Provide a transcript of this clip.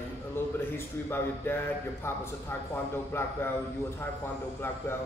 A little bit of history about your dad. Your pop was a Taekwondo black belt. You a Taekwondo black belt.